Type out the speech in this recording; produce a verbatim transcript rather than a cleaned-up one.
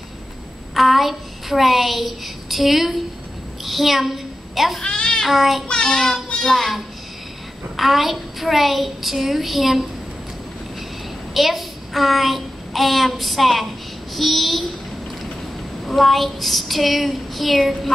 I pray to him if I am glad. I pray to him if I am sad. He likes to hear.